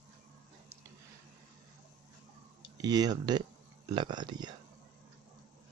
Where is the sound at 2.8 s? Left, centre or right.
Centre.